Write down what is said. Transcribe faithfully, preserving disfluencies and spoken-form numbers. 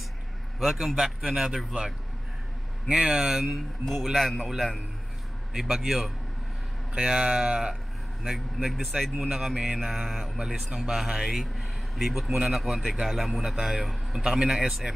Welcome back to another vlog. Ngayon, umuulan, maulan. May bagyo. Kaya nag, nag-decide muna kami na umalis ng bahay. Libot muna ng konti, gala muna tayo. Punta kami ng S M.